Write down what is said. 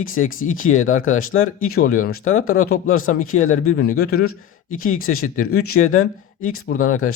X eksi 2y de arkadaşlar 2 oluyormuş. Taraf tarafa toplarsam 2y'ler birbirini götürür. 2x eşittir 3y'den x buradan arkadaşlar.